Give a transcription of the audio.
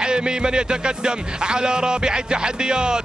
من يتقدم على رابع التحديات.